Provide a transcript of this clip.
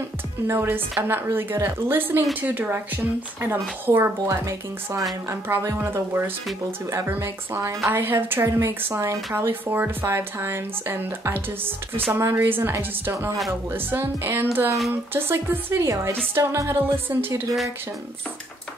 Noticed I'm not really good at listening to directions, and I'm horrible at making slime. I'm probably one of the worst people to ever make slime. I have tried to make slime probably 4 to 5 times, and I just, for some odd reason, I just don't know how to listen. And just like this video, I just don't know how to listen to directions.